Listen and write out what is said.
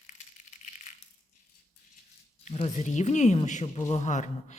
Розрівнюємо, щоб було гарно.